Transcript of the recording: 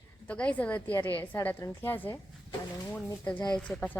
તો ગાઈસ, હવે અત્યારે 3:30 થયા છે અને હું ને મિત્ર જાય છે પાછા.